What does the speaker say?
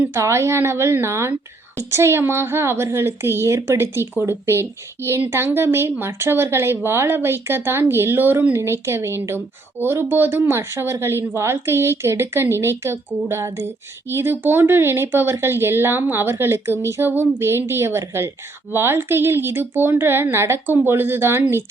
தாயானவள் நான் நிச்சயமாக அவர்களுக்கு ஏற்படுத்தி கொடுப்பேன். என் தங்கமே, மற்றவர்களை வாழ வைக்கத்தான் எல்லோரும் நினைக்க வேண்டும். ஒருபோதும் மற்றவர்களின் வாழ்க்கையை கெடுக்க நினைக்க கூடாது. இது போன்று நினைப்பவர்கள் எல்லாம் அவர்களுக்கு மிகவும் வேண்டியவர்கள். வாழ்க்கையில் இது போன்ற நடக்கும் பொழுதுதான்.